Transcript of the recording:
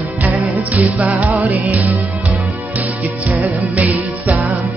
Ask you about him. You're telling me something.